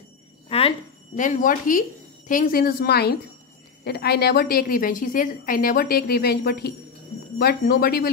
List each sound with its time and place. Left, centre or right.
0.5 s a woman's voice: left